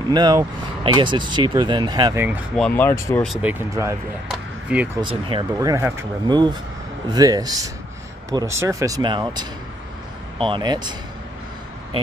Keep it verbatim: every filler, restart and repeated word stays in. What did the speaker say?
No, I guess it's cheaper than having one large door so they can drive the vehicles in here, but we're gonna have to remove this, put a surface mount on it,